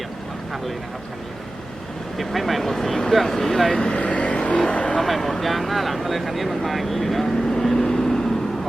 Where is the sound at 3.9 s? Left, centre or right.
Left.